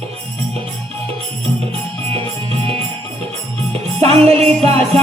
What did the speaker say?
सांगलीचा.